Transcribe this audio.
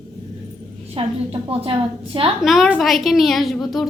সাজু একটা পচা বাচ্চা। না, আমার ভাইকে নিয়ে আসবো তোর।